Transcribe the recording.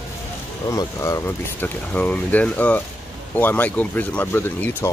Oh my god, I'm gonna be stuck at home. And then, oh, I might go visit my brother in Utah.